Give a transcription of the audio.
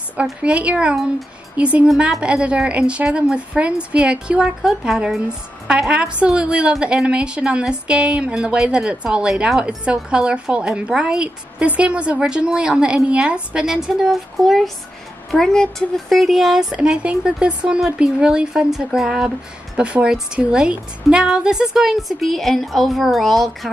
Or create your own using the map editor and share them with friends via QR code patterns. I absolutely love the animation on this game and the way that it's all laid out. It's so colorful and bright. This game was originally on the NES, but Nintendo, of course, bring it to the 3DS, and I think that this one would be really fun to grab before it's too late. Now, this is going to be an overall